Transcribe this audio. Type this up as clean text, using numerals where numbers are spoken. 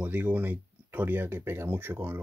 Como digo, una historia que pega mucho con